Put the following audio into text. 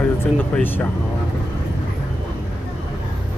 就真的会响哦。